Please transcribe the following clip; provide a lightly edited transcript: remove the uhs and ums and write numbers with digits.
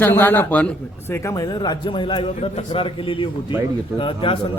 अनुषंगानं पण एका महिलेने राज्य महिला आयोगाकडे तक्रार केलेली होती. बाईट घेतोय. त्या.